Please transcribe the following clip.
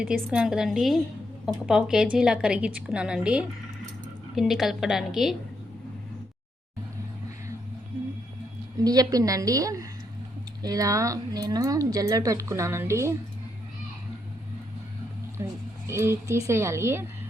తీసుకున్నాను కదండి, ఒక పావు కేజీ ఇలా కరిగించుకున్నానండి పిండి కలపడానికి. బియ్య పిండి అండి, ఇలా నేను జల్లెడ పెట్టుకున్నానండి. ఇది తీసేయాలి.